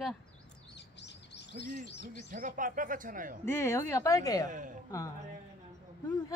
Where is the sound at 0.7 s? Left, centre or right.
Left.